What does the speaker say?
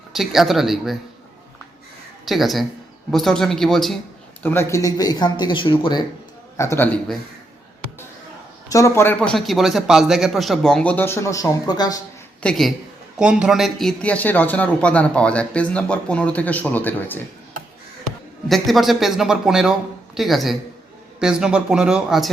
ঠিক এতটা লিখবে। ঠিক আছে, বুঝতে পারছো আমি কি বলছি? তোমরা কি লিখবে? এখান থেকে শুরু করে এতটা লিখবে। চলো পরের প্রশ্ন কি বলেছে? 5 দাগের প্রশ্ন, বঙ্গদর্শন ও সোমপ্রকাশ থেকে কোন ধরনের ইতিহাসের রচনার উপাদান পাওয়া যায়? পেজ নম্বর 15 থেকে 16-তে রয়েছে। দেখতে পাচ্ছ পেজ নম্বর 15, ঠিক আছে, পেজ নম্বর 15 আছে।